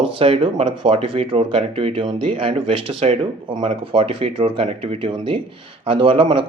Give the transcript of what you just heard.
South side మనకు 40 feet road connectivity ఉంది and west side మనకు 40 feet road connectivity ఉంది. అందువల్ల మనకు